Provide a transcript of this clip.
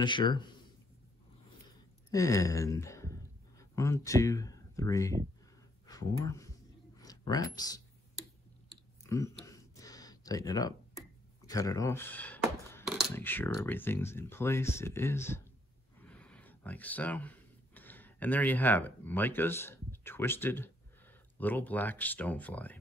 Finisher. And 1, 2, 3, 4 wraps. Tighten it up, cut it off. Make sure everything's in place. It is like so. And there you have it, Micah's Twisted Little Black Stonefly.